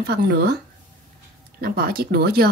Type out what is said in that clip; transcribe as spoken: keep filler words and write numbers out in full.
Phần nữa Lam bỏ chiếc đũa vô.